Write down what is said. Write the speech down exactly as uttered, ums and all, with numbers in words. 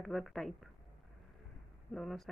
Work type दोनों side.